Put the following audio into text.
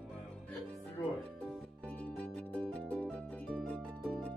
すごい。